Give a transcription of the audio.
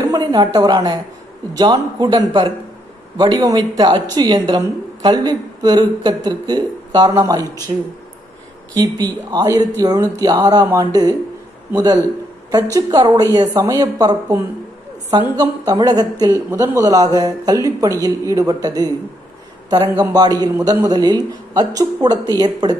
Germany நாட்டவரான John Gutenberg வடிவமைத்த அச்சு இயந்திரம் கல்விப் பெருக்கத்திற்கு காரணமாயிற்று. கிபி 1706ஆம் ஆண்டு முதல் டச்சுக்காரருடைய சமயப் பரப்பும் சங்கம் தமிழகத்தில் முதன்முதலாக கல்விப்பணியில் ஈடுபட்டது. தரங்கம்பாடியில் முதன்முதலில் அச்சுக்கூடத்தை ஏற்படுத்தி.